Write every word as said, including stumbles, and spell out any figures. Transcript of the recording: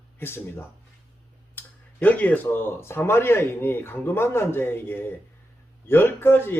했습니다. 여기에서 사마리아인이 강도 만난 자에게 열 가지.